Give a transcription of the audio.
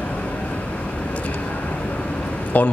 On